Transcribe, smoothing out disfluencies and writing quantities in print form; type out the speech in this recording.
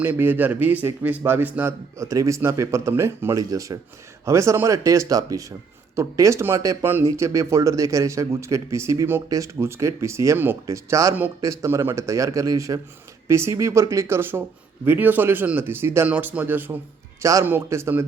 2020, 21, 22ના, 23ના paper તમને મળી જશે. હવે સર, અમારે ટેસ્ટ આપી છે, તો ટેસ્ટ માટે પણ નીચે બે ફોલ્ડર દેખાઈ રહી છે, GUJCET PCB mock test, GUJCET PCM mock test. ચાર મોક ટેસ્ટ તમારા માટે તૈયાર કરેલી છે. પીસીબી ઉપર ક્લિક કરશો, વિડીયો સોલ્યુશન નથી, સીધા નોટ્સમાં જશો, ચાર મોક ટેસ્ટ તમને.